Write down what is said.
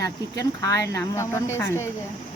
Chicken খায় না, mutton খায় না। হয়েছে?